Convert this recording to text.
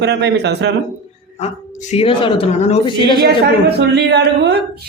మీకు అవసరమా? సీరియస్ అడుగుతున్నా నన్ను, సీరియస్. సీరియస్ అడుగు, సుల్లి అడుగు.